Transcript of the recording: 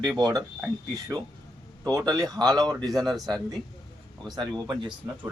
Border and tissue, totally all over designer sari ఇది. ఒకసారి open చేస్తున్నా చూడండి.